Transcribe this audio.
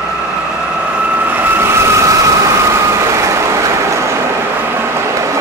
(no speech)